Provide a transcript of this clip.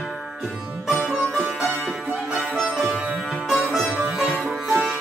(no speech)